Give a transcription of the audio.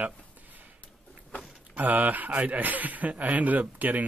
I ended up getting